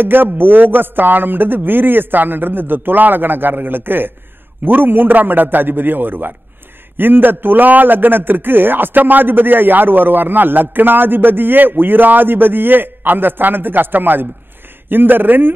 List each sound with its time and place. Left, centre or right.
0.0 s a man's voice: right